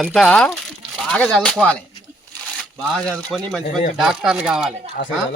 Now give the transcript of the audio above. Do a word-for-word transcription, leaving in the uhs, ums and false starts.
అంతా బాగా చదువుకోవాలి, బాగా చదువుకొని మంచి మంచి డాక్టర్లు కావాలి. ఆ?